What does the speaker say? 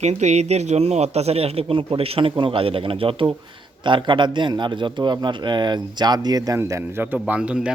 কিন্তু এদের জন্য অত্যাচারে আসলে কোনো প্রোটেকশনে কোনো কাজে লাগে না। যত তার কাটা দেন আর যত আপনার যা দিয়ে দেন দেন, যত বান্ধন দেন।